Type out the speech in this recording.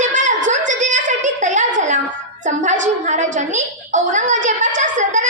झुंज देण्यासाठी तयार झाला. संभाजी महाराजांनी औरंगजेबाच्या सरदारांना.